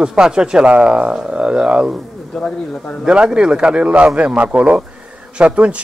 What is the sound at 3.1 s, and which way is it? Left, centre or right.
Speech, centre.